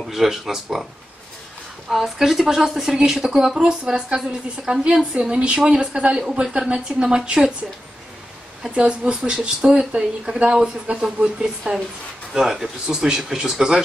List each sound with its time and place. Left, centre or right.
0.1 s speech: centre
1.9 s speech: centre
8.6 s speech: right